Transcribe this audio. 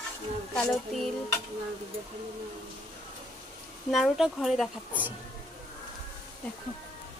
কালো তিল। নাড়ুটা ঘরে দেখাচ্ছি, দেখো।